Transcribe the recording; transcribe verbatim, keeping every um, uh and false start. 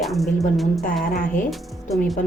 आंबील बनवून तयार आहे. तुम्ही पण.